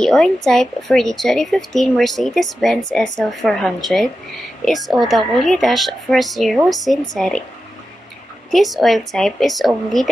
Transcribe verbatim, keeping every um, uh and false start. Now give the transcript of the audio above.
The oil type for the twenty fifteen Mercedes-Benz S L four hundred is O W forty Synthetic. This oil type is only